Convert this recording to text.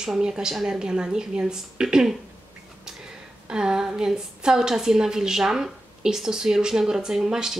Mi jakaś alergia na nich, więc cały czas je nawilżam i stosuję różnego rodzaju maści.